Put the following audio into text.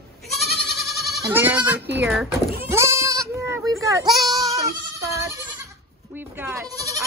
And they're over here. Yeah, we've got some spots. We've got